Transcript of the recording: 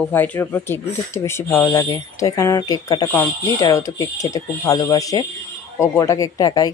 হোয়াইটের ওপর কেকগুলো দেখতে বেশি ভালো লাগে। তো এখানে ওর কেক কাটা কমপ্লিট। আর ও তো কেক খেতে খুব ভালোবাসে, ও গোটা কেকটা একাই।